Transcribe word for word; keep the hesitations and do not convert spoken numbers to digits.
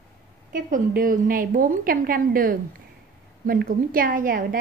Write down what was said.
Cái phần đường này bốn trăm gam đường mình cũng cho vào đây.